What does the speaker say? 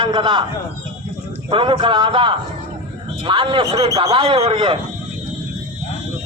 ಜನಾಂಗದ ಪ್ರಮುಖರಾದ ಮಾನ್ಯ ಶ್ರೀ ಗವಾಯಿ ಅವರಿಗೆ.